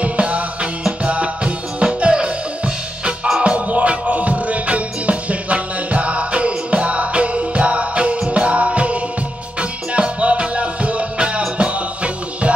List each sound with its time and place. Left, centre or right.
0.0 s music: right
3.4 s music: right